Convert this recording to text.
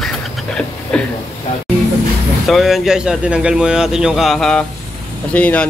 So yun guys, tinanggal muna natin yung kaha. Kasi.